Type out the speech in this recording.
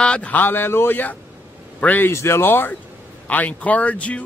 Hallelujah. Praise the Lord. I encourage you.